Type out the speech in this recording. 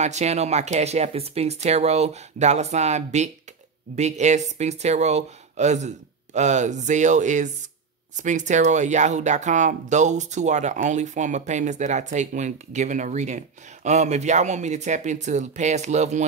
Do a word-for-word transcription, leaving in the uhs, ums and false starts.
My channel, my Cash App is Sphinx Tarot, dollar sign, big, big S, Sphinx Tarot. Uh, uh, Zelle is Sphinx Tarot at yahoo dot com. Those two are the only form of payments that I take when giving a reading. Um, if y'all want me to tap into past loved ones,